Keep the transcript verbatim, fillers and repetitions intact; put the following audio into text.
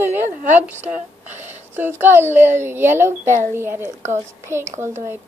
Little hamster. So it's got a little yellow belly and it goes pink all the way.